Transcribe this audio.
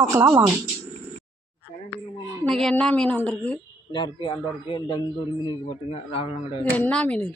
பார்க்கலாம் வாங்க. இன்னைக்கு என்ன மீன் வந்திருக்கு? இந்த இருக்குது, அந்த இருக்குது, இந்த இங்கே ஒரு மீன் இருக்குது பார்த்துங்க. ராவெல்லாம் கிடையாது. இது என்ன மீன்?